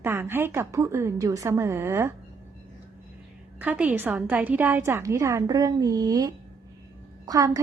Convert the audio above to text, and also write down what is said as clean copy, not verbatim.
ต่างๆ ให้กับผู้อื่นอยู่เสมอ คติสอนใจที่ได้จากนิทานเรื่องนี้ ความข